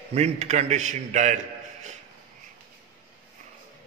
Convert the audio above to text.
Mint condition dial.